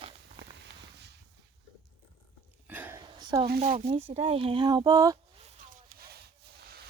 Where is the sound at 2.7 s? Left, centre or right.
Centre.